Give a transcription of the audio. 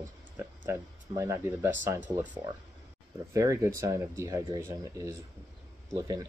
that might not be the best sign to look for. But a very good sign of dehydration is looking